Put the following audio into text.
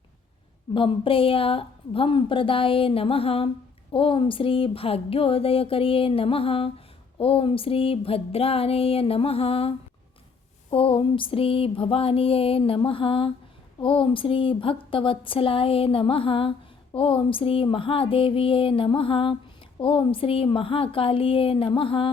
भंप्रदाये नमः। ॐ श्री भाग्योदयकर्ये नमः। ॐ श्री भद्रानेय नमः। ॐ श्री भवानीये नमः। ॐ श्री भक्तवत्सलाय नमः। ॐ श्री महादेवीये नमः। ॐ श्री महाकालीये नमः।